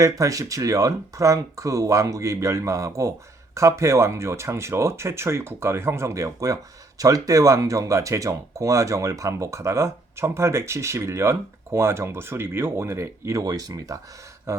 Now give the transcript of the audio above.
187년 프랑크 왕국이 멸망하고 카페 왕조 창시로 최초의 국가로 형성되었고요. 절대왕정과 제정, 공화정을 반복하다가 1871년 공화정부 수립 이후 오늘에 이르고 있습니다.